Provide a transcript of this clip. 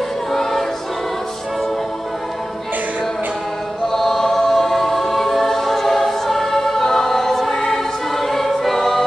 Neither have I. The winds will fly.